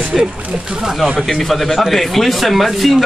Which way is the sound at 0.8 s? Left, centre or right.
Centre.